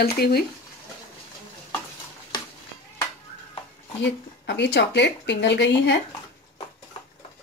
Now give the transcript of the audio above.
पिघलती हुई। ये अब ये चॉकलेट पिघल गई है।